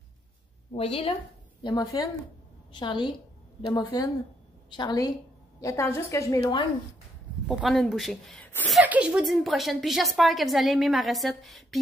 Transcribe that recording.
Vous voyez là, le muffin, Charlie, le muffin, Charlie. Il attend juste que je m'éloigne pour prendre une bouchée. Fait que je vous dis une prochaine, puis j'espère que vous allez aimer ma recette. Puis